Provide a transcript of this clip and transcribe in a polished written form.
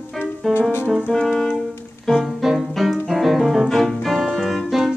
(no speech)